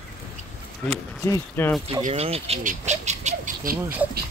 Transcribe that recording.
You're too strong for your own good. Come on.